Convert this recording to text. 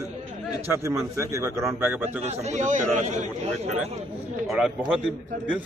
इच्छा थी मन से कि एक बार ग्राउंड पे आके बच्चों को संबोधित करें और अच्छे से मोटिवेट करें, और आज बहुत ही दिल।